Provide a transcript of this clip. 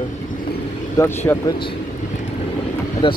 Dutch Shepherd. And that's